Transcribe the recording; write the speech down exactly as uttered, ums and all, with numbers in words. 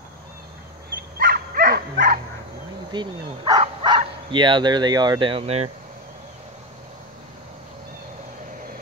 What in the world? Why are you videoing? Yeah, there they are down there.